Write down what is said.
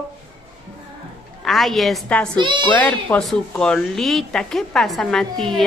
Ahí está su cuerpo, su colita. ¿Qué pasa, Matías?